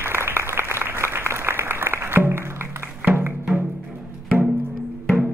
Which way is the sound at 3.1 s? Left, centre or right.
Right.